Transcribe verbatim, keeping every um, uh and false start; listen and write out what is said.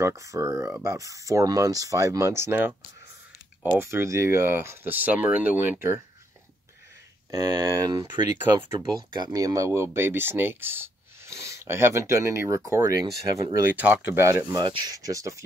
Truck for about four months, five months now, all through the uh, the summer and the winter, and pretty comfortable. Got me and my little baby snakes. I haven't done any recordings, haven't really talked about it much, just a few.